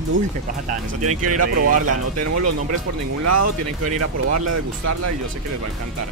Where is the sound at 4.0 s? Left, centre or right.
Right.